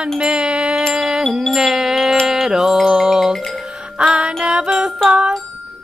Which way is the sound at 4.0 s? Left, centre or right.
Right.